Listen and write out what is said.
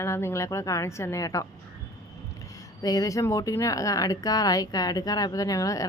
അത് നിങ്ങളെ കൂടെ കാണിച്ചു തന്നെ കേട്ടോ. ഏകദേശം ബോട്ടിങ്ങിന് അടുക്കാറായപ്പോൾ തന്നെ ഞങ്ങൾ.